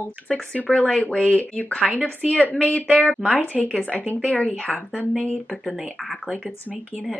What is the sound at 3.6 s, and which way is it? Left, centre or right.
Speech, left.